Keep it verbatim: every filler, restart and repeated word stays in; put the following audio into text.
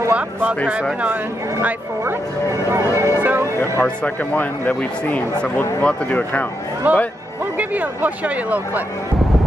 Up while SpaceX. Driving on I four. So yep, our second one that we've seen, so we'll, we'll have to do a count. We'll, but we'll give you, a, we'll show you a little clip.